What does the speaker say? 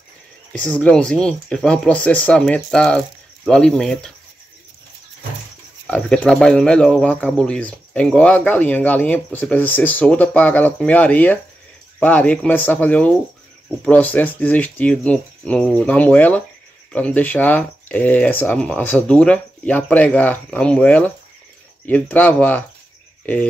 Esses grãozinhos, ele faz o processamento do alimento. Aí fica trabalhando melhor o vacabolismo. É igual a galinha. A galinha, você precisa ser solta para ela comer areia, para a areia começar a fazer o processo digestivo na moela, para não deixar essa massa dura e apregar na moela e ele travar.